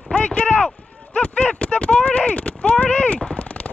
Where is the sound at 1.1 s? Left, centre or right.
Left.